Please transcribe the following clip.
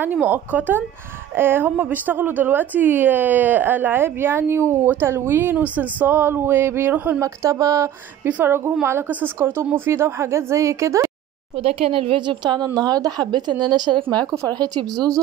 يعني مؤقتا. هم بيشتغلوا دلوقتي العاب يعني وتلوين وصلصال، وبيروحوا المكتبة بيفرجوهم على قصص كرتون مفيدة وحاجات زي كده. وده كان الفيديو بتاعنا النهارده، حبيت ان أنا أشارك معاكم فرحتي بزوزو.